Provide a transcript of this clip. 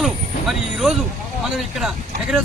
మరి ఈ రోజు మనం ఇక్కడ ఎగరేసుకుంటున్నాం.